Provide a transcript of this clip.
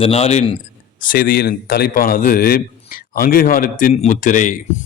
இந்த நாளின் செய்தியின் தலைப்பானது அங்கீகாரத்தின் முத்திரை.